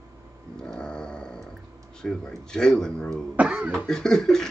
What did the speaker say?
Nah. She was like Jalen Rose.